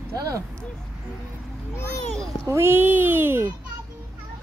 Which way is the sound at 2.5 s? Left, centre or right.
Right.